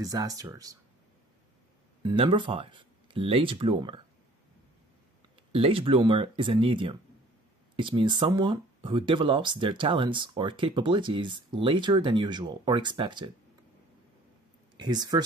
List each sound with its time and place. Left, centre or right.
0.0 s speech: centre
2.0 s speech: centre
5.5 s speech: right
14.8 s speech: centre